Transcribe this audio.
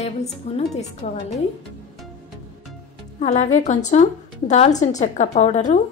Table spoon తీసుకోవాలి. అలాగే కొంచెం దాల్చిన చెక్క పౌడరు.